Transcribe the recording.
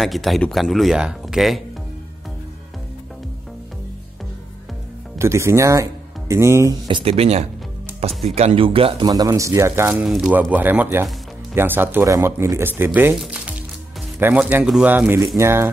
Kita hidupkan dulu ya, oke. Itu TV-nya, ini STB-nya. Pastikan juga teman-teman sediakan dua buah remote ya. Yang satu remote milik STB, remote yang kedua miliknya.